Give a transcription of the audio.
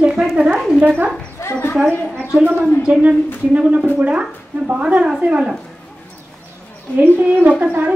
చెప్పాను కదా ఇందాక ఒకసారి, యాక్చువల్గా మనం చిన్నగా ఉన్నప్పుడు కూడా మనం బాగా రాసేవాళ్ళం. ఏంటి ఒక్కసారి.